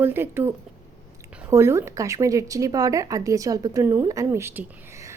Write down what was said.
বলতে একটু হলুদ, কাশ্মীর red chilli powder, আর দিয়েছি অল্প একটু নুন আর মিষ্টি।